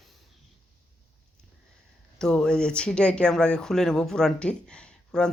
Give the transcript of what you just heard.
তো এই যে সিডিআইটি আমরা আগে খুলে নেব, পুরান।